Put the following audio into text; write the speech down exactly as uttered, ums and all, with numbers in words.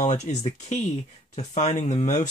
Knowledge is the key to finding the most.